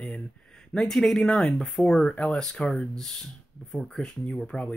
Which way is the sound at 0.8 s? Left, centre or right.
Centre.